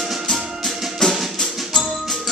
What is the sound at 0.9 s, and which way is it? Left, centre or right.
Music, centre.